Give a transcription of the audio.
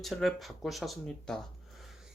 바꾸셨습니다.